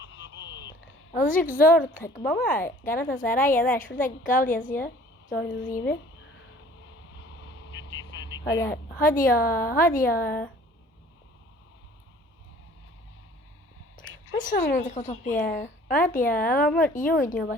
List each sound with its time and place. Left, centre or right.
0.0 s a sound: left
1.1 s a woman's voice: left
2.6 s speech: centre
3.0 s speech: left
7.2 s vehicle: left
8.4 s speech: centre
8.7 s speech: left
10.2 s speech: centre
14.0 s a sound: left
14.7 s speech: left